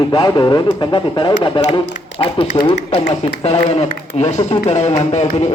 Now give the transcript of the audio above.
गावदेव रोहिणी संघाची चढाई बद्दल आली. अतिशय उत्तम अशी चढाई आणि यशस्वी चढाई म्हणता येईल. तिने.